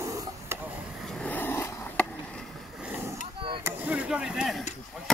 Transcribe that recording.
Should have done it then.